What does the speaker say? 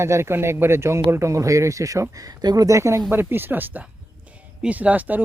যার কারণে একবারে জঙ্গল টঙ্গল হয়ে রয়েছে সব। তো এগুলো দেখেন একবারে পিচ রাস্তা, পিচ রাস্তার।